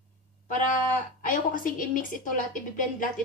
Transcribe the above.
Para ayaw ko kasing i-mix ito lahat, i-blend lahat.